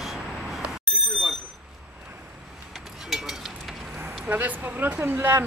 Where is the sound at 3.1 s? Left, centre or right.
Centre.